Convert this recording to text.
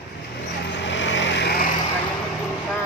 Kaya.